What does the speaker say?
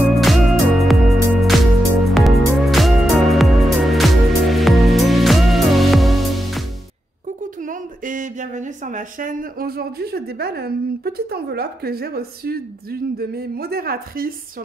Coucou tout le monde et bienvenue sur ma chaîne. Aujourd'hui, je déballe une petite enveloppe que j'ai reçue d'une de mes modératrices sur